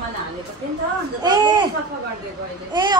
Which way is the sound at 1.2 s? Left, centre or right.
Centre.